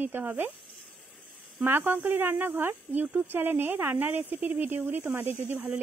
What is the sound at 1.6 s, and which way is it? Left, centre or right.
Speech, right.